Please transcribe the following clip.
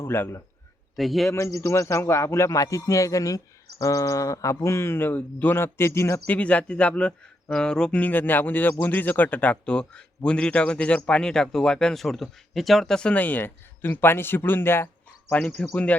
होऊ लागलं. तर हे म्हणजे तुम्हाला सांगू का, आपल्या मातीत नाही आहे का नाही, आपण 2 हप्ते 3 हप्ते बी जाते तर आपलं रोप निघत नाही. आपण त्याच्यावर बोंद्रीचं कट्टं टाकतो, बोंद्री टाकून त्याच्यावर पाणी टाकतो, वाप्यानं सोडतो. याच्यावर तसं नाही आहे. तुम्ही पाणी शिपडून द्या, पाणी फेकून द्या.